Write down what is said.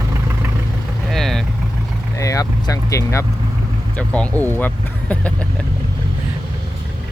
นี่ครับช่างเก่งครับ เจ้าของอู่ครับ